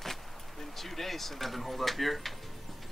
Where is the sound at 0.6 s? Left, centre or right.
Centre.